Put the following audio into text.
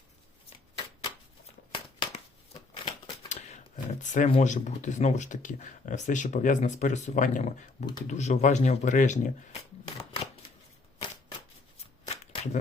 Це може бути, знову ж таки, все, що пов'язано з пересуваннями. Будьте дуже уважні, обережні.